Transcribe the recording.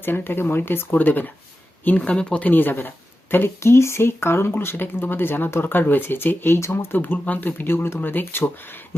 চ্যানেলটাকে মনিটাইজ করে দেবে না, ইনকামের পথে নিয়ে যাবে না। তাহলে কি সেই কারণগুলো সেটা কিন্তু তোমাদের জানা দরকার রয়েছে যে এই সমস্ত ভুলভ্রান্ত ভিডিওগুলো তোমরা দেখছো।